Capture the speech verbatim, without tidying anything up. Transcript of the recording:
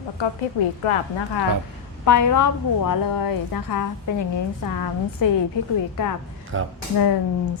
แล้วก็พลิกหวีกลับนะคะ ครับ ไปรอบหัวเลยนะคะ เป็นอย่างนี้สาม สี่พลิกหวีกลับ ครับ หนึ่ง